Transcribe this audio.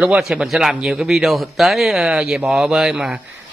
Lúc đó thì mình sẽ làm nhiều cái video thực tế về bò bơi mà.